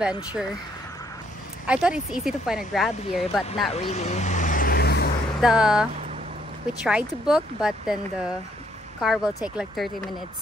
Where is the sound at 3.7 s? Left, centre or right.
Centre.